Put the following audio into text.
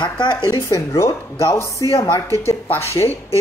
Dhaka elephant road Gausia মার্কেটের পাশে।